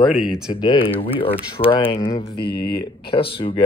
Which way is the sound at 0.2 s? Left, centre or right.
Centre.